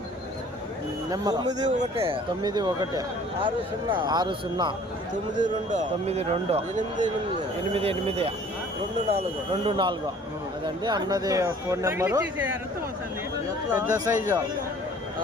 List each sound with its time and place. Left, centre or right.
1.1 s speech: centre
1.5 s a man's voice: right
5.4 s a man's voice: right
7.7 s a man's voice: right
13.7 s speech: centre